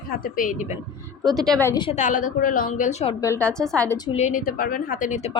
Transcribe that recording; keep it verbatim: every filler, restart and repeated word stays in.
হাতে পেয়ে দিবেন। প্রতিটা ব্যাগের সাথে আলাদা করে long belt, short belt আছে, সাইডে ঝুলিয়ে নিতে পারবেন, হাতে নিতে পারবেন।